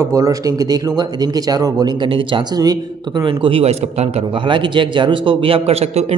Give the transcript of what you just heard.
Bowlers team के देख लूंगा, यदि इनके 4 ओवर बॉलिंग करने के चांसेस हुई तो फिर मैं इनको ही वाइस कप्तान करूंगा। हालांकि जैक जार्विस को भी आप कर सकते हो।